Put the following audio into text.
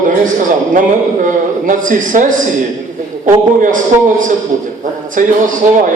Він сказав, на цій сесії обов'язково це буде. Це його слова.